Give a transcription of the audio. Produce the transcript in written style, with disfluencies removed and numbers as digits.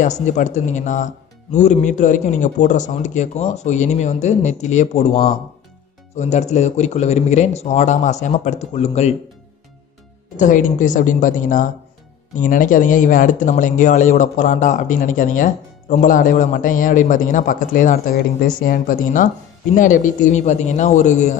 அசைஞ்சு படுத்திருந்தீங்கன்னா 100 metre வரைக்கும் நீங்கள் போடுற சவுண்டு கேட்கும். ஸோ எனிமே வந்து நெத்திலேயே போடுவான். ஸோ இந்த இடத்துல இதை கூறிக்கொள்ள விரும்புகிறேன். ஸோ ஆடாமல் அசையாமல் படுத்துக்கொள்ளுங்கள். அடுத்த ஹைடிங் பிளேஸ் அப்படின்னு பார்த்தீங்கன்னா, நீங்கள் நினைக்காதீங்க இவன் அடுத்து நம்மளை எங்கேயோ அலைய விட போகிறான்டா அப்படின்னு நினைக்காதீங்க. ரொம்பலாம் அலைய விட மாட்டேன். ஏன் அப்படின்னு பார்த்தீங்கன்னா பக்கத்துலேயே தான் அடுத்த ஹைடிங் பிளேஸ். ஏன்னு பார்த்தீங்கன்னா பின்னாடி அப்படியே திரும்பி பார்த்தீங்கன்னா ஒரு